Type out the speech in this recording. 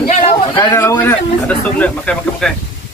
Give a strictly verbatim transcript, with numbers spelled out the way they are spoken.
Makan dah lawan dah. Ada sup ni, makan makan makan.